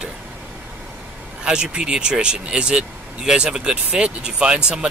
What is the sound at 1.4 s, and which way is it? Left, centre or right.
Speech, centre.